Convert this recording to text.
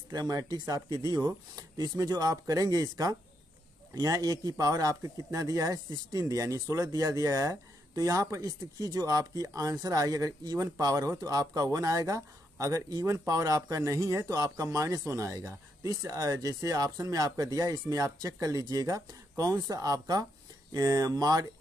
तरह मैट्रिक्स आपकी दी हो तो इसमें जो आप करेंगे इसका यहाँ ए की पावर आपके कितना दिया है 16 दिया, यानी 16 दिया है। तो यहाँ पर इसकी जो आपकी आंसर आएगी, अगर इवन पावर हो तो आपका 1 आएगा, अगर इवन पावर आपका नहीं है तो आपका -1 आएगा। तो इस जैसे ऑप्शन में आपका दिया है इसमें आप चेक कर लीजिएगा कौन सा आपका मॉड।